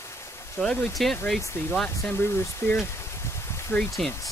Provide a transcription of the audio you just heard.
So Ugly Tent rates the Light Sandriver Spear 3 tents.